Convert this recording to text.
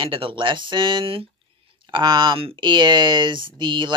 end of the lesson is the